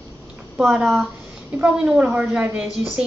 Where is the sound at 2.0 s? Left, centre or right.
Centre.